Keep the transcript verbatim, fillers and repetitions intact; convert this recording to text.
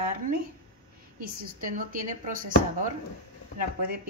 Carne, y si usted no tiene procesador, la puede